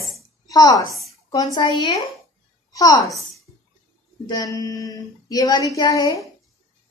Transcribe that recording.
Horse. कौन सा है ये? हॉर्स। Then ये वाली क्या है?